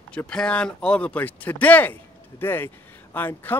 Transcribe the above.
Japan, all over the place. Today, I'm coming.